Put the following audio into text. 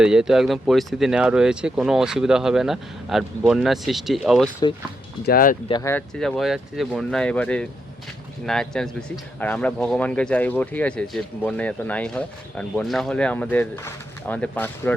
যেহেতু একদম পরিস্থিতি নেওয়া রয়েছে, কোনো অসুবিধা হবে না। আর বন্যার সৃষ্টি অবশ্যই যা দেখা যাচ্ছে, যা বোঝা যাচ্ছে যে বন্যা এবারে না চান্স বেশি। আর আমরা ভগবানকে চাইবো, ঠিক আছে, যে বন্যা যাতে নাই হয়, কারণ বন্যা হলে আমাদের পাঁশকুড়া।